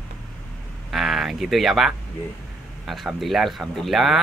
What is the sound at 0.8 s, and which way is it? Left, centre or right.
Speech, centre.